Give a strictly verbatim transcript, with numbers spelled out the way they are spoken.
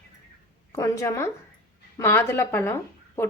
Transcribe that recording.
கொஞ்சமாக மாதுளை பழம்.